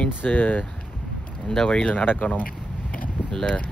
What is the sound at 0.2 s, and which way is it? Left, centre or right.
Speech, left.